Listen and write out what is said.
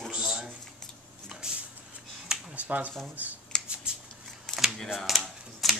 Response bonus. You get.